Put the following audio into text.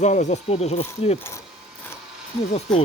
Зараз застудиш розплід. Не застудиш.